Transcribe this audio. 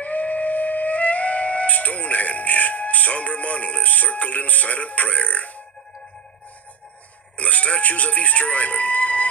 Stonehenge, somber monolith circled in silent prayer. And the statues of Easter Island.